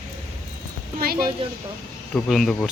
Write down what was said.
2 পর্যন্ত। 2 পর্যন্ত।